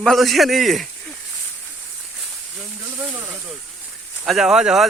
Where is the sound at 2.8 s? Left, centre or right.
Right.